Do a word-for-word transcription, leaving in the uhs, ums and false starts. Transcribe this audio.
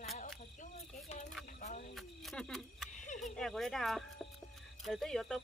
Em có đây đâu. Rồi tôi vô tôi.